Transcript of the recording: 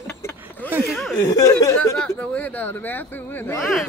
He jumped out the window, the bathroom window. Why?